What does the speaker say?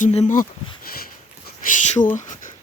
Нема. Що?